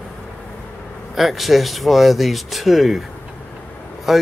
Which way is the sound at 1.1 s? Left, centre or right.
Centre.